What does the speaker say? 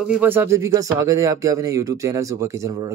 तो बस आप सभी का स्वागत है आपके अपने YouTube channel super kitchen.